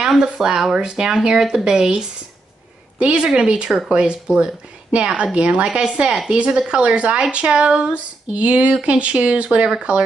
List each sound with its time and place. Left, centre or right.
0.0 s speech: centre